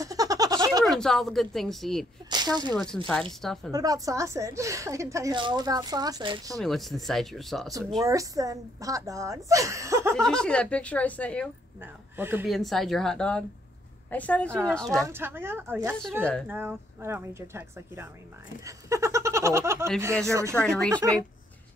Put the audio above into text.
She ruins all the good things to eat. She tells me what's inside of stuff. And what about sausage? I can tell you all about sausage. Tell me what's inside your sausage. It's worse than hot dogs. Did you see that picture I sent you? No. What could be inside your hot dog? I sent it to you yesterday. A long time ago? Oh, yesterday? No, I don't read your text like you don't read mine. Oh, and if you guys are ever trying to reach me,